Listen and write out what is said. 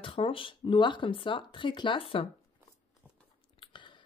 Tranche noire comme ça, très classe.